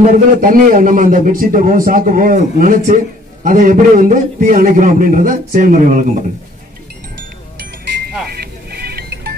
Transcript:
அந்த இடத்துல தண்ணியை நம்ம அந்த பெட்ஷீட்டவோ சாக்கவோ நினைச்சு அதை எப்படி வந்து தீ அணைக்கிறோம் அப்படின்றத செயல்முறை வழக்கம் பாருங்க.